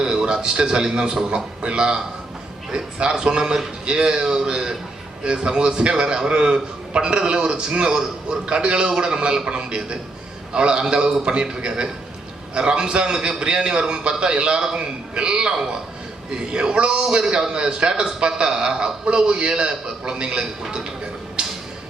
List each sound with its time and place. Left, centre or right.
0.0 s a man's voice: centre